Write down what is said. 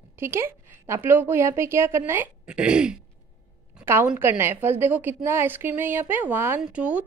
ठीक है, आप लोगों को यहाँ पे क्या करना है, काउंट करना है। फर्स्ट देखो कितना आइसक्रीम है यहाँ पे, 1 2।